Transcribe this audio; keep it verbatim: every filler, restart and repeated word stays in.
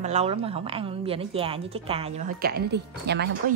Mà lâu lắm rồi không ăn, giờ nó già như trái cà nhưng mà thôi kệ nó đi. Nhà Mai không có.